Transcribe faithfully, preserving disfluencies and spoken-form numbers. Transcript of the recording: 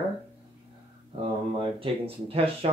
Um, I've taken some test shots.